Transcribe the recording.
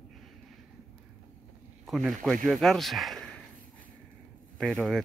Con el cuello de garza, pero de